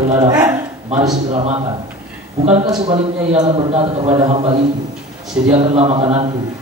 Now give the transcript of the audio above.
Ladang, mari segera makan"? Bukankah sebaliknya ia akan berkata kepada hamba itu, "Sediakanlah makananku,